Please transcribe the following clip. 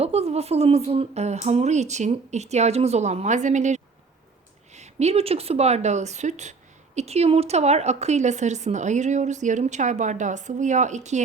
Bubble waffle'ımızın hamuru için ihtiyacımız olan malzemeleri: 1,5 su bardağı süt, 2 yumurta var, akıyla sarısını ayırıyoruz. Yarım çay bardağı sıvı yağ, 2.